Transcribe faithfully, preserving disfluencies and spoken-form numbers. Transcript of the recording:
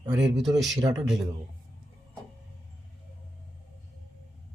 এবার এর ভিতরে শিরাটা ঢেলে দেবো।